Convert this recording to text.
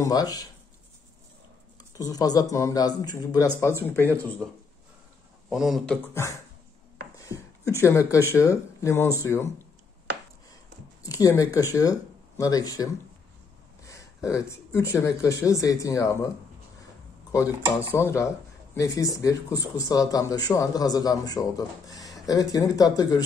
Var. Tuzu fazla atmamam lazım çünkü biraz fazla, çünkü peynir tuzlu. Onu unuttuk. 3 yemek kaşığı limon suyum. 2 yemek kaşığı nar ekşim. Evet, 3 yemek kaşığı zeytinyağımı koyduktan sonra nefis bir kuskus salatam da şu anda hazırlanmış oldu. Evet, yeni bir tatta görüşmek.